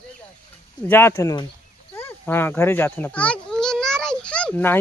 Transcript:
जात हन उन। हाँ, घरे जात हन अपने। आज ये ना रही हन? नहीं।